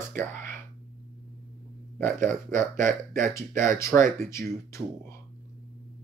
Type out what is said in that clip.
Guy that attracted you to her.